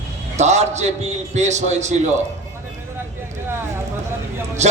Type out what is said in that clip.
তার যে বিল পেশ হয়েছিল।